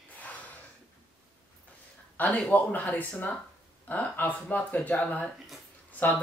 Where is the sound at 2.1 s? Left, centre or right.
Centre.